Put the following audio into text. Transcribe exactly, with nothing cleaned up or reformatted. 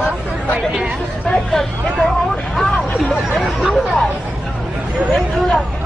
They disrespect us in their own house. They do that. They do that.